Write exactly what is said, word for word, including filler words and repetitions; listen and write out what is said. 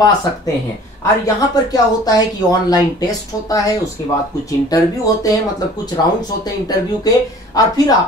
पा सकते हैं। और यहाँ पर क्या होता है कि ऑनलाइन टेस्ट होता है, उसके बाद कुछ इंटरव्यू होते हैं, मतलब कुछ राउंड्स होते हैं इंटरव्यू के, और फिर आप।